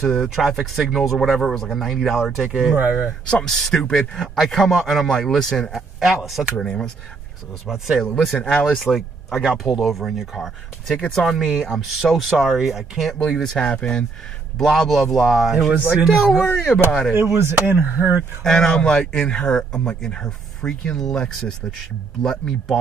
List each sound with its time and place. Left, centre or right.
0.0 s speech: centre
2.7 s speech: right
3.3 s speech: centre
5.7 s speech: centre
7.6 s speech: centre
13.3 s speech: centre
16.3 s speech: centre
17.1 s speech: right
18.4 s speech: centre